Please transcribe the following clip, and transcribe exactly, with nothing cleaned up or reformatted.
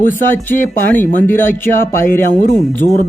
पावसाचे पाणी मंदिराच्या पायऱ्यांवरून जोरदार.